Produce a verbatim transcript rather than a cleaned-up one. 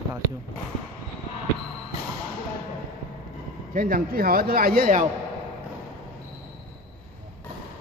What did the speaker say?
打球。现场最好的就是阿叶了。